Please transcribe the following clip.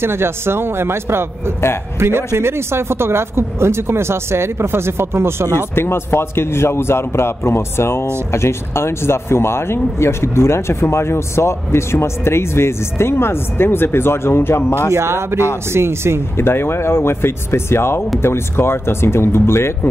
Cena de ação é mais pra. Primeiro ensaio fotográfico antes de começar a série, pra fazer foto promocional. Isso, tem umas fotos que eles já usaram pra promoção. A gente, antes da filmagem, e acho que durante a filmagem eu só vesti umas três vezes. Tem uns episódios onde a máscara que abre. Sim. E daí é um efeito especial. Então eles cortam, assim, tem um dublê com